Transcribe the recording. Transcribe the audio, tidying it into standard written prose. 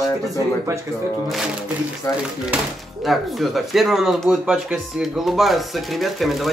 400 гривен пачка стоит, у нас есть 3 Сухарики. Так, все, так, первая у нас будет пачка голубая с креветками. Давайте.